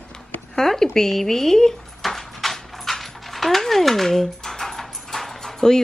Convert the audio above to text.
Hi, baby. Hi. Will you